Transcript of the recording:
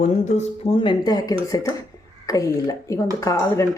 ಒಂದು ಸ್ಪೂನ್ ಮೆಂತೆ ಹಾಕಿದ್ರು ಸಹಿತ ಕಹಿ ಇಲ್ಲ. ಈಗ ಒಂದು ಕಾಲು ಗಂಟೆ.